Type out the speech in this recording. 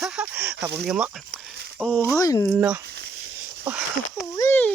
ครับผมนี่ครับเนาะ โอ้ยเนาะ โอ้ย